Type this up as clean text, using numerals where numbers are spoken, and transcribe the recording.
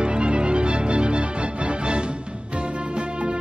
(no speech)